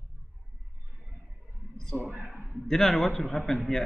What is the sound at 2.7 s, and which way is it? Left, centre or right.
Speech, centre.